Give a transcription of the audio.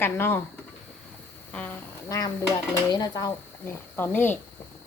กั๋นเนาะ น้ำเดือดเลยนะเจ้า นี่ ต๋อนนี้